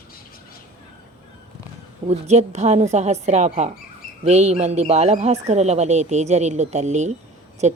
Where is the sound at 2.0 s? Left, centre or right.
Right.